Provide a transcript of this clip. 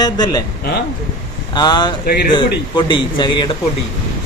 ഇതല്ലേ? ആ. ആ. ഇത് ചകിരിയുടെ പൊടി. പൊടി, ചകിരിയുടെ പൊടി.